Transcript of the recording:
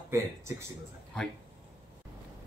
ペンチェックしてください。はい。